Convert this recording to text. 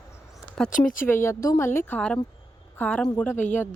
పచ్చిమిర్చి వేయొద్దు, మళ్ళీ కారం కూడా వేయొద్దు.